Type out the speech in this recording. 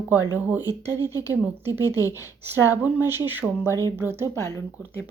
কলহ ইত্যাদি থেকে মুক্তি পেতে শ্রাবণ মাসের সোমবারের ব্রত পালন করতে।